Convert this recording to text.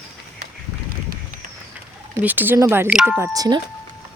বৃষ্টির জন্য বাইরে যেতে পারছি না।